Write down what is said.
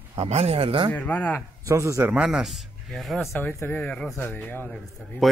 Amalia, ¿verdad? Mi hermana. Son sus hermanas. Y Rosa, ahorita viene Rosa de allá donde está.